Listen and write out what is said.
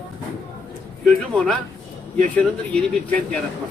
Sözüm ona yaşanılır yeni bir kent yaratmak.